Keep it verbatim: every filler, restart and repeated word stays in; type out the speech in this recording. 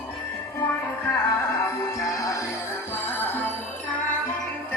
หวังข้าบูชา